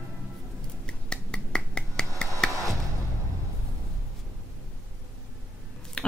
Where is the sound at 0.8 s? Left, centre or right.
Centre.